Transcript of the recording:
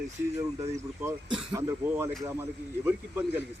Season ఉంటుంది, ఇప్పుడు అందరు పోవాలి గ్రామాలకి, ఎవరికి ఇబ్బంది కలిగిస్తుంది.